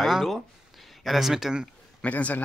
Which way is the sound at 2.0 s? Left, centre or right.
Left.